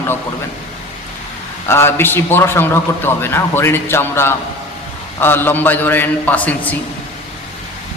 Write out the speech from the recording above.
করবেন। বেশি বড় সংগ্রহ করতে হবে না। হরিণের চামড়া লম্বায় ধরেন 5 ইঞ্চি।